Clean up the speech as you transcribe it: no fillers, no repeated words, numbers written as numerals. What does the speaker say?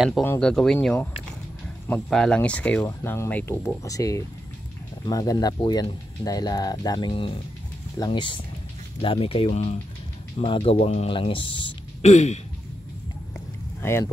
Yan po ang gagawin nyo, magpalangis kayo ng may tubo kasi maganda po yan dahil daming langis, dami kayong magawang langis. Ayan po.